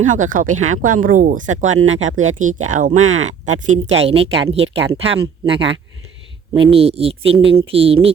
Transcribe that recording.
เฮาก็เข้าไปหาความรู้ซะก่อนนะคะ เพื่อที่จะเอามาตัดสินใจในการเฮ็ดการทำนะคะ มื้อนี้อีกสิ่งหนึ่งที่มี